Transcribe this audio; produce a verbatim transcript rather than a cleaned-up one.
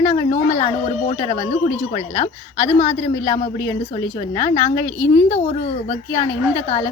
நாங்கள் நார்மலான ஒரு வாட்டரை வந்து குடிச்சு கொள்ளலாம். அது மாத்திரம் இல்லாமல் அப்படி என்று சொல்லி சொன்னால், நாங்கள் இந்த ஒரு வகையான இந்த கால.